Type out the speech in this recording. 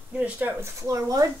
I'm going to start with floor one.